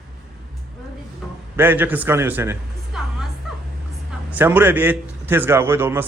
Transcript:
Öyle diyor. Bence kıskanıyor seni. Kıskanmaz da kıskanmaz. Sen buraya bir et tezgahı koy da olmaz.